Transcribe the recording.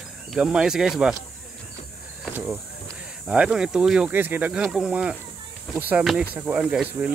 Gamay guys ba. So, itong ituyo guys kay daghan pong mga usam ni sa kuan guys.